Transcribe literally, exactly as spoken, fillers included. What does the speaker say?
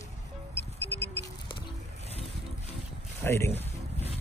Hiding.